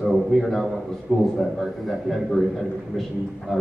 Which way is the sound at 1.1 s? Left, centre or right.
Centre.